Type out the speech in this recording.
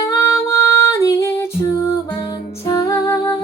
영원히 주만 찬양.